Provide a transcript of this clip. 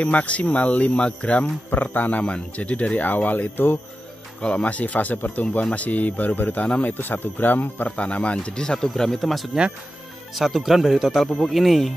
Maksimal 5 gram per tanaman. Jadi dari awal itu kalau masih fase pertumbuhan, masih baru-baru tanam, itu 1 gram per tanaman. Jadi 1 gram itu maksudnya 1 gram dari total pupuk ini.